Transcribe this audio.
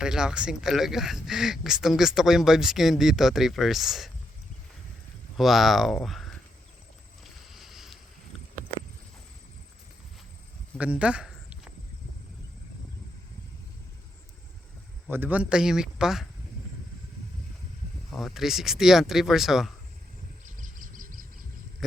Relaxing talaga. Gustong gusto ko yung vibes ngayon dito, trippers. Wow. Ang ganda. O, di ba ang tahimik pa? O, 360 yan, trippers, oh.